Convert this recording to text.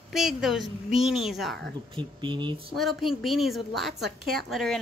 Big those beanies are. Little pink beanies. Little pink beanies with lots of cat litter in